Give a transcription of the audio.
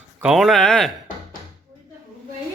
کون ہے؟